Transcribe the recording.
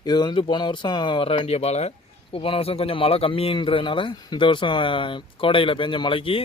இது வந்துட்டு போன வருஷம் வர வேண்டிய பாலை. இப்போ போன வருஷம் கொஞ்சம் மழை கம்மின்றதுனால இந்த வருஷம் கோடையில் பெஞ்ச மழைக்கு.